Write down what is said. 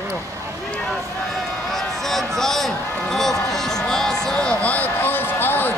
Sein, auf die Straße, reiht euch ein.